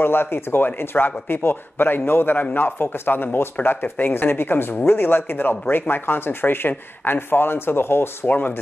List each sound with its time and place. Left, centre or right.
0.0 s speech: left
8.3 s speech: left